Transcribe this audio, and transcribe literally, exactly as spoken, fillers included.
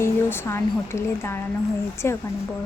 এই যে সান হোটেলে দাঁড়ানো হয়েছে, ওখানে বড়।